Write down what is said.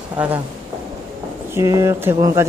사당 쭉 대공원까지.